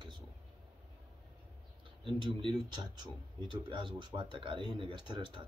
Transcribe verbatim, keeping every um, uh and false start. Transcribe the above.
እንዲሁም ሌሎቻችሁም የኢትዮጵያ ሕዝቦች በአጠቃላይ ይህ ነገር ተረድታችሁ።